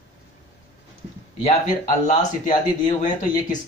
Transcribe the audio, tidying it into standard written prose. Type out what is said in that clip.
या फिर अल्लास इत्यादि दिए हुए हैं, तो ये किस